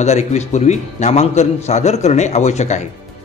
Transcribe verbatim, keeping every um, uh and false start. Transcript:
हजार एकवीस पूर्वी नामांकन सादर करणे आवश्यक आहे.